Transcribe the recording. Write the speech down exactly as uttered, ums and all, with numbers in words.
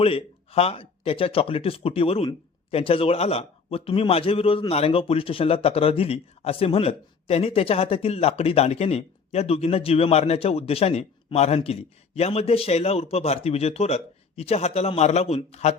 मुळे हा त्याच्या चॉकलेटी स्कूटीवरून त्यांच्याजवळ आला व तुम्ही माझ्या विरोधात नारायणगाव पोलीस स्टेशनला तक्रार दिली असे म्हणत त्याने त्याच्या हातातील लाकडी दांडक्याने या दोघींना जीवे मारण्याच्या उद्देशाने मारहाण केली. यामध्ये शैला उर्फ भारती विजय थोरात हिच्या हाताला मार लागून हात.